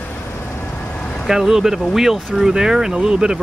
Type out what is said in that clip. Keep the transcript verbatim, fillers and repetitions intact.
Got a little bit of a wheel through there and a little bit of a